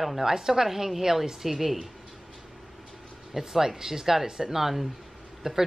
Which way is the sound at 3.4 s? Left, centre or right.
Centre.